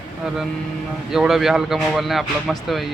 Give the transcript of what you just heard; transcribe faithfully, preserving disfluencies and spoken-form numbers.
कारण एवढा बी हलका मोबाईल नाही आपला, मस्त.